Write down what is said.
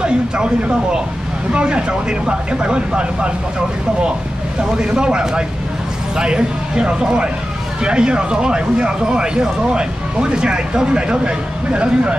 有15块200无？两包啥？15块200，200块200，200，200，15块200无？15块200来，来，来，遐老做好来，来，遐老做好来，遐老做好来，遐老做好来，我们就来，走出来，走出来，要来走出来。